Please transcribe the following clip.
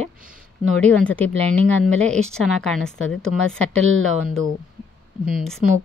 ನೋಡಿ, ಒಂದು ಸತಿ ಬ್ಲೆಂಡಿಂಗ್ ಆದಮೇಲೆ ಎಷ್ಟು ಚೆನ್ನಾಗಿ ಕಾಣಿಸ್ತದೆ. ತುಂಬ ಸಟಲ್ ಒಂದು ಸ್ಮೋಕ್.